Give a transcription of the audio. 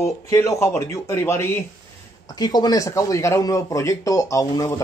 Hello, how are you, everybody? Aquí, jóvenes, acabo de llegar a un nuevo proyecto, a un nuevo